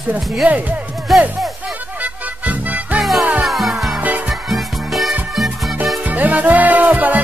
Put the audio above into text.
Suena así, ¡eh! ¡Sí! ¡Venga! Tema nuevo para